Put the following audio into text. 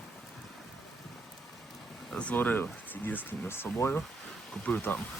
Зварив ці диски між собою, купив там.